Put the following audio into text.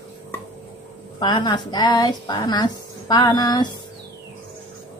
Panas guys, panas, panas.